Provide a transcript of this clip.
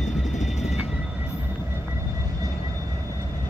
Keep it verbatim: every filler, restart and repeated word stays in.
(no speech)